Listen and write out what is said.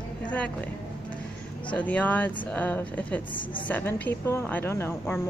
Exactly. So the odds of if it's 7 people, I don't know, or more.